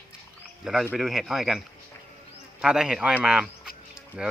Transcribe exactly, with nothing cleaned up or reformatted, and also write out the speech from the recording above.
เดี๋ยวเราจะไปดูเห็ดอ้อยกัน ถ้าได้เห็ดอ้อยมา เดี๋ยว